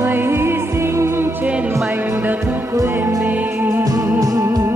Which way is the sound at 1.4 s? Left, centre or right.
Right.